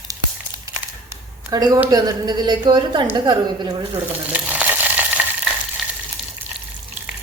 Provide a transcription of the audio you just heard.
കടുക് പൊട്ടി വന്നിട്ടുണ്ട്. ഇതിലേക്ക് ഒരു തണ്ട് കറിവേപ്പില കൂടി ഇട്ട് കൊടുക്കുന്നുണ്ട്.